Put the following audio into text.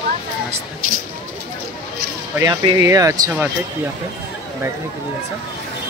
मस्त है। और यहाँ पे ये अच्छा बात है कि यहाँ पे बैठने के लिए ऐसा।